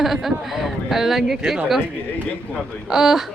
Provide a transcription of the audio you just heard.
관람객 낄 거. 어.